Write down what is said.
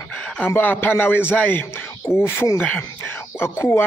ambao hapana awezaye kuufunga, kwa kuwa.